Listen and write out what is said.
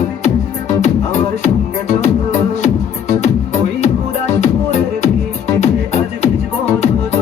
আমার সঙ্গে চল, ওই উদাসপুরের বৃষ্টিতে আজ ভিজবো।